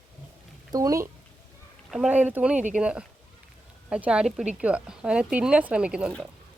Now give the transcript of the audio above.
തുണി, നമ്മുടെ കയ്യിൽ തുണി ഇരിക്കുന്ന അത് ചാടി പിടിക്കുക, അതിനെ തിന്നാൻ ശ്രമിക്കുന്നുണ്ട്.